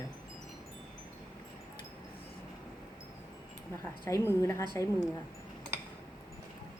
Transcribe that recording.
นะคะ ใช้มือนะคะ ใช้มือค่ะ